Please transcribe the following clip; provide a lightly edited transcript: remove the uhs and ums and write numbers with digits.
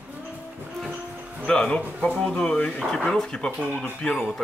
Да, ну по поводу экипировки, по поводу первого.